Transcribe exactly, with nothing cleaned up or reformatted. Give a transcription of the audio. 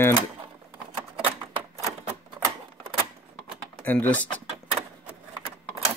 And, and just